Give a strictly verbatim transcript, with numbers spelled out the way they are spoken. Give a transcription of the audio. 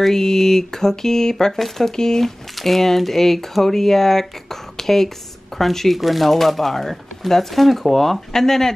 Cookie, breakfast cookie, and a Kodiak Cakes crunchy granola bar. That's kind of cool. And then at